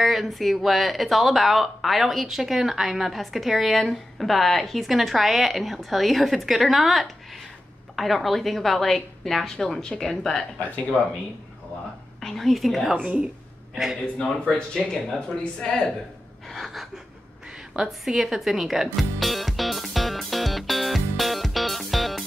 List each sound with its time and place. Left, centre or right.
0.0 s speech: centre
10.9 s speech: centre
12.2 s speech: centre
12.9 s a woman's voice: centre
14.7 s speech: centre
16.4 s gasp: centre
17.7 s music: centre